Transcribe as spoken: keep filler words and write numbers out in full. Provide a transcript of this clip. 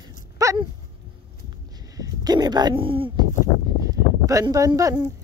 Button. Give me a button. Button, button, button.